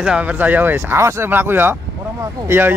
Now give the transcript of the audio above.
Sama percaya wis. Awas mlaku ya. Ora mlaku. Iya.